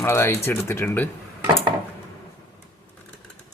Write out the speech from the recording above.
നമ്മളത് അഴിച്ചെടുത്തിട്ടുണ്ട്.